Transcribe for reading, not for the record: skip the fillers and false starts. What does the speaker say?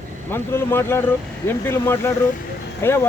మంత్రులు మాట్లాడరు, ఎంపీలు మాట్లాడరు. అయ్యా.